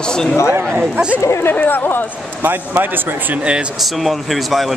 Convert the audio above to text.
I didn't even know who that was. My description is someone who is violent.